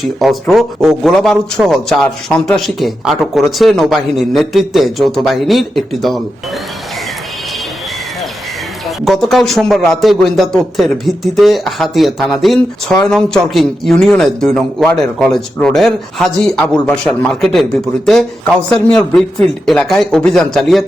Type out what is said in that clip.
অস্ত্র ও গোলাবারুদ সহ 4 সন্ত্রাসীকে আটক করেছে নৌবাহিনীর নেতৃত্বে যৌথ বাহিনীর একটি দল। গতকাল সোমবার রাতে গোয়েন্দা তথ্যের ভিত্তিতে হাতিয়া থানাধীন 6 নং চরকিং ইউনিয়নের 2 নং ওয়ার্ডের কলেজ রোডের হাজি আবুল বাশার মার্কেটের বিপরীতে কাউসার মিয়ার ব্রিকফিল্ড এলাকায় অভিযান চালিয়ে